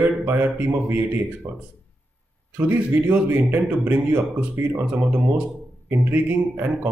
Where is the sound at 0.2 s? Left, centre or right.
Right.